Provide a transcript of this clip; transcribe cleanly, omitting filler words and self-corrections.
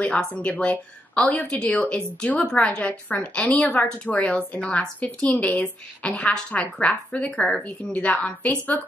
Awesome giveaway. All you have to do is do a project from any of our tutorials in the last 15 days and hashtag craft for the curve. You can do that on Facebook.